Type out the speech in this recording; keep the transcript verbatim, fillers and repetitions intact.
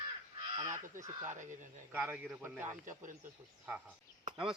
आणि आता तशी कारागिरी नाही. फक्त कारागिर पण नाही. आमच्यापर्यंतच होत. हा हा. नमस्कार.